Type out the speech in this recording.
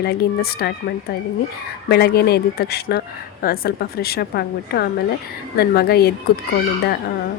ಬೆಳಗ್ಗೆಯಿಂದ ಸ್ಟಾರ್ಟ್ ಮಾಡ್ತಾಯಿದ್ದೀನಿ. ಬೆಳಗ್ಗೆನೇ ಎದ್ದ ತಕ್ಷಣ ಸ್ವಲ್ಪ ಫ್ರೆಶ್ ಅಪ್ ಆಗಿಬಿಟ್ಟು, ಆಮೇಲೆ ನನ್ನ ಮಗ ಎದ್ದು ಕೂತ್ಕೊಂಡಿದ್ದ.